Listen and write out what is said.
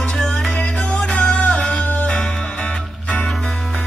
जाने दो ना।